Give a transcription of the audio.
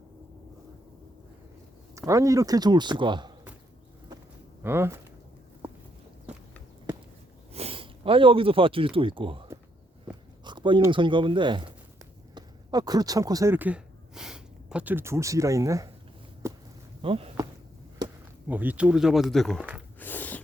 아니, 이렇게 좋을 수가. 어? 아, 여기도 밧줄이 또 있고. 학반 인흥선인가 본데. 아, 그렇지 않고서 이렇게 밧줄이 둘씩이나 있네. 어? 뭐 이쪽으로 잡아도 되고.